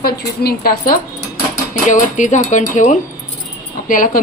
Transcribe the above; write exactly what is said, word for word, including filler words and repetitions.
पंचवीस मिनिटं असं ह्याच्यावरती झाकण ठेवून आपल्याला कमी.